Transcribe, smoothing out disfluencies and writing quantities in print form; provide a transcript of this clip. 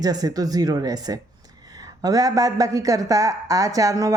જશે તો 0 રહેશે. હવે આ બાદબાકી કરતાં આ ચારનો.